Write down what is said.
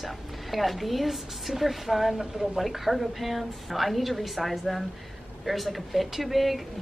So I got these super fun little white cargo pants. Now, I need to resize them. They're just like a bit too big.